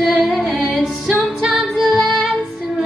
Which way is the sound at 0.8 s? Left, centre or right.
Centre.